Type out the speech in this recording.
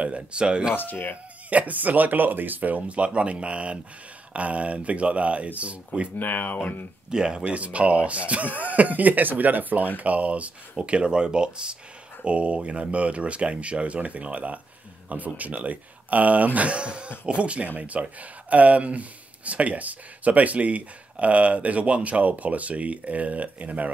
Then. So last year. Yes, like a lot of these films, like Running Man and things like that. It's we've now and yeah, it's past. Like yes, we don't have flying cars or killer robots or, you know, murderous game shows or anything like that. Unfortunately, or fortunately, I mean, sorry. So yes, so basically, there's a one-child policy in America.